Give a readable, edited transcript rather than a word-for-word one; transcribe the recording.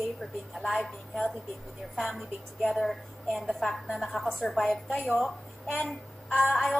For being alive, being healthy, being with your family, being together, and the fact na nakaka-survive kayo. And I